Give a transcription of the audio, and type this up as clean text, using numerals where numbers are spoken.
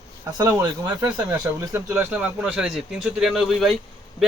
আসসালামু আলাইকুম hi friends, আমি আশরাফুল ইসলাম চলে আসলাম আলপনা শাড়ি 393 বাই।